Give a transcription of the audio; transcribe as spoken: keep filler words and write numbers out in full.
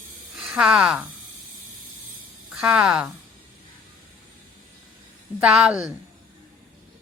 হা, খা, দাল।